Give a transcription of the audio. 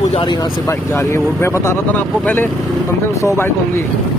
वो जा रही है यहाँ से बाइक जा रही है, वो मैं बता रहा था ना आपको पहले, कम से कम 100 बाइक होंगी।